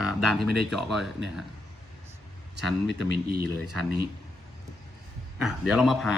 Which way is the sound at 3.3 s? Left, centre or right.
Right.